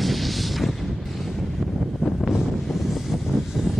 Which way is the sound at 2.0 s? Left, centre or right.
Right.